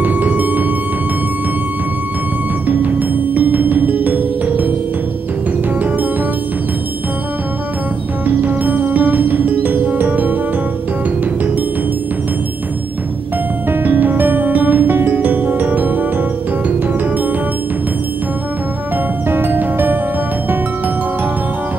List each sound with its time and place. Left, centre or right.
0.0 s music: right
2.7 s music: right
8.4 s music: right
13.7 s music: right
19.2 s music: right